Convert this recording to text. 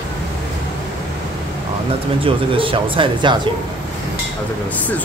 啊，那这边就有这个小菜的价钱，还有这个四。